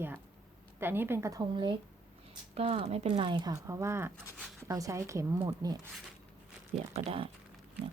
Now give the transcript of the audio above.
แต่อันนี้เป็นกระทงเล็ก ก็ไม่เป็นไรค่ะ เพราะว่า เราใช้เข็มหมุดเนี่ย เสียบก็ได้นะ